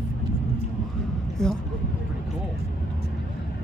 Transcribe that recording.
Yeah. Pretty cool.